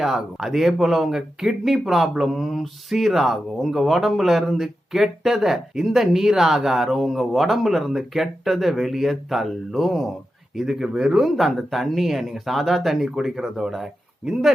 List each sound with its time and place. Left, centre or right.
0.0 s speech: centre
10.8 s speech: centre
11.2 s speech: centre